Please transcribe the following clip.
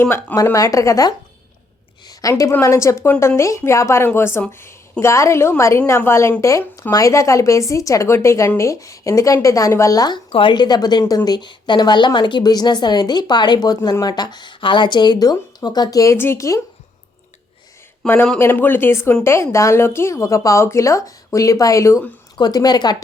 మన మ్యాటర్ కదా. అంటే ఇప్పుడు మనం చెప్పుకుంటుంది వ్యాపారం కోసం. గారెలు మరిన్ని అవ్వాలంటే మైదా కలిపేసి చెడగొట్టేయకండి, ఎందుకంటే దానివల్ల క్వాలిటీ దెబ్బతింటుంది, దానివల్ల మనకి బిజినెస్ అనేది పాడైపోతుంది అనమాట. అలా చేయొద్దు. ఒక కేజీకి మనం మినపగుళ్ళు తీసుకుంటే దానిలోకి ఒక పావు కిలో ఉల్లిపాయలు, కొత్తిమీర కట్ట.